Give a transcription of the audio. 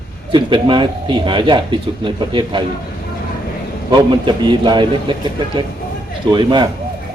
ซึ่งเป็นไม้ที่หายากที่สุดในประเทศไทย เพราะมันจะมีลายเล็กๆๆๆสวยมาก